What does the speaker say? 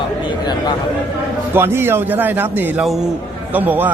มีขยันบ้างครับ ก่อนที่เราจะได้นับนี่เราต้องบอกว่า